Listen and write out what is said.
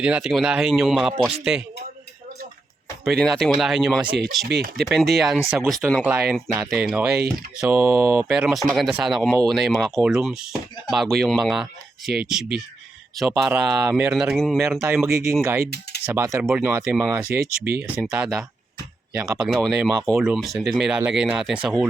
Pwede nating unahin yung mga poste. Pwede nating unahin yung mga CHB. Depende yan sa gusto ng client natin, okay? So, pero mas maganda sana kung mauuna yung mga columns bago yung mga CHB. So, para meron tayong magiging guide sa batterboard ng ating mga CHB, asintada. Yan, kapag nauna yung mga columns, and then may lalagay natin sa hulo.